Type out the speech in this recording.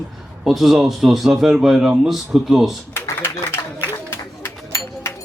30 Ağustos Zafer Bayramımız kutlu olsun.